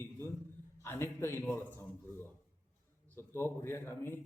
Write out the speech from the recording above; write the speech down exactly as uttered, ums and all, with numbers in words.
हितून आनी एकटो इनवॉल्व आसा म्हणून भुरगो. सो तो भुरग्याक आमी.